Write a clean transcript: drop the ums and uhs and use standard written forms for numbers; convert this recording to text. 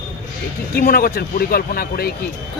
কি কি মনে করছেন, পরিকল্পনা করেই কি?